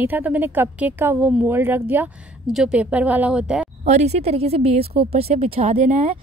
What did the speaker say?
था तो मैंने कपकेक का वो मोल्ड रख दिया जो पेपर वाला होता है, और इसी तरीके से बेस को ऊपर से बिछा देना है।